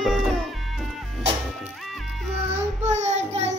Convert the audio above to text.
Paratha.